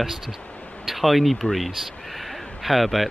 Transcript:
Just a tiny breeze. How about